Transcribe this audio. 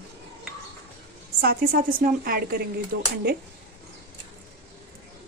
साथ ही साथ इसमें हम ऐड करेंगे 2 अंडे।